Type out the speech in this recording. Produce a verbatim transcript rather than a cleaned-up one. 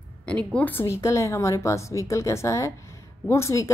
यानी goods vehicle है हमारे पास, व्हीकल कैसा है, गुड्स व्हीकल।